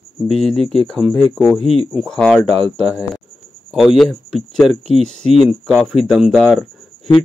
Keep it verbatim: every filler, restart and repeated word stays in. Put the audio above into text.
बिजली के खंभे को ही उखाड़ डालता है। और यह पिक्चर की सीन काफ़ी दमदार हिट।